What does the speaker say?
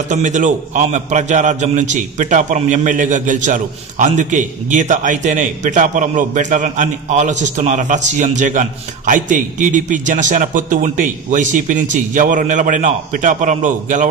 2009లో ఆమె ప్రజారాజ్యం నుంచి పిఠాపురం ఎమ్మెల్యేగా గెలిచారు. అందుకే గీత అయితేనే పిఠాపురంలో బెటర్ అని ఆలోచిస్తున్నారట సీఎం జగన్. అయితే టీడీపీ జనసేన పొత్తు ఉంటే వైసీపీ నుంచి ఎవరు నిలబడినా పిఠాపురంలో గెలవడం.